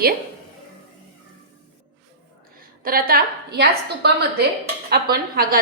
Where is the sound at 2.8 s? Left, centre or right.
Right.